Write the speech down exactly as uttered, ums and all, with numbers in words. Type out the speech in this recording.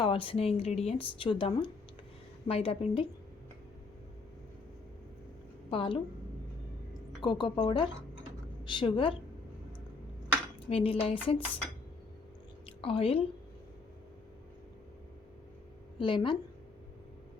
కావాల్సిన ఇంగ్రీడియంట్స్ చూద్దామా? మైదాపిండి, పాలు, cocoa powder, sugar, vanilla essence, oil, lemon.